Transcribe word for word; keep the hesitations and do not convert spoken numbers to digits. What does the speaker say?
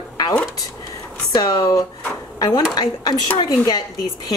out. So I want, I, I'm sure I can get these pins.